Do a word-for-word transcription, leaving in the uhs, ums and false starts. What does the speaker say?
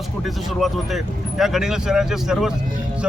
कोटीची सुरुवात होते. त्या गडहिंग्लज शहराचे सर्व.